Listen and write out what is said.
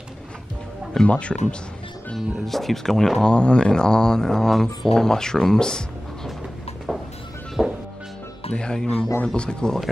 And mushrooms. And it just keeps going on and on and on, full of mushrooms. They have even more of those like little